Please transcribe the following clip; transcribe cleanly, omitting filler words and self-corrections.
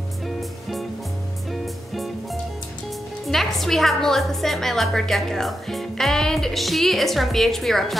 Next we have Maleficent, my leopard gecko, and she is from BHB Reptiles.